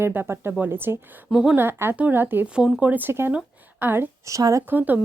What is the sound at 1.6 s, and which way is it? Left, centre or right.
Speech, right.